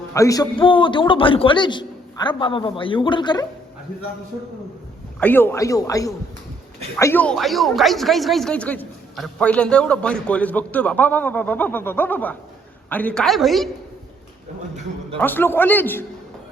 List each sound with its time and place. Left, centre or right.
0.1 s a man's voice: centre
5.2 s a man's voice: centre
15.2 s a man's voice: centre